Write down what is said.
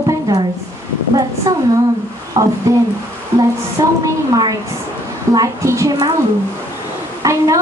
Open doors, but so none of them left so many marks like Teacher Malu. I know.